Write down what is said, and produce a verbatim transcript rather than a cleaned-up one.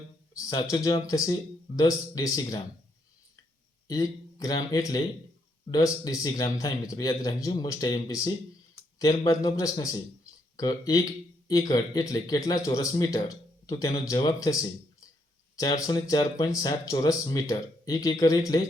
સાચો જવાબ થશે દસ ડેસીગ્રામ. એક ગ્રામ એટલે દસ ડેસીગ્રામ થાય મિત્રો, યાદ રાખજો, મોસ્ટ આઈએમપી છે. ત્યારબાદનો પ્રશ્ન છે કે એક એકર એટલે કેટલા ચોરસ મીટર? તો તેનો જવાબ થશે ચારસો ને ચાર પોઈન્ટ સાત ચોરસ મીટર. એક એકર એટલે.